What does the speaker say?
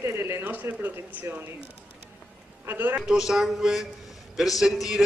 Delle nostre protezioni. Adora il tuo sangue per sentire.